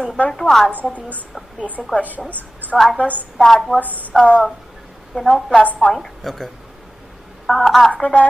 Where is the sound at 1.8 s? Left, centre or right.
Centre.